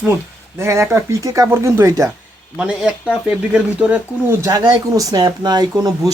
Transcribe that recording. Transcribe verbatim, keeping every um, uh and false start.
Smooth. দেখেন একটা পিকে কাপড় কিন্তু এটা, মানে একটা ফেব্রিকের ভিতরে কোনো জায়গায় কোনো স্ন্যাপ নাই, কোনো।